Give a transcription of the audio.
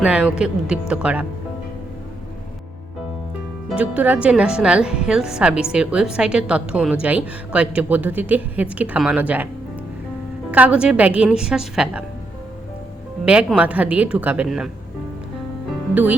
স্নায়ুকে উদ্দীপ্ত করা। যুক্তরাজ্যের ন্যাশনাল হেলথ সার্ভিসের ওয়েবসাইটের তথ্য অনুযায়ী কয়েকটি পদ্ধতিতে হেঁচকি থামানো যায়। কাগজের ব্যাগে নিঃশ্বাস ফেলা, ব্যাগ মাথা দিয়ে ঢুকাবেন না। 2।